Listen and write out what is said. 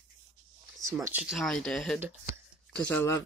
As much as I did, because I love.